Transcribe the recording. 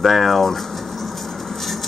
Down.